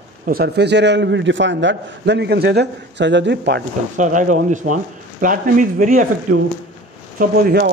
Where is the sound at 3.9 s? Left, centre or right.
Right.